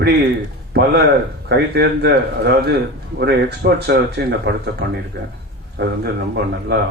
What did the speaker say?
இப்படி பல கை தேர்ந்த, அதாவது ஒரு எக்ஸ்பர்ட்ஸை வச்சு இந்த படத்தை பண்ணியிருக்கேன். அது வந்து ரொம்ப நல்லா.